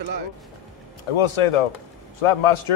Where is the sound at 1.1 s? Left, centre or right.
Left.